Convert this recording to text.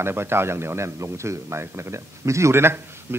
ในพระเจ้าอย่างเหนียวแน่นลงชื่อไหนคนนี้มีที่อยู่ด้วยนะมี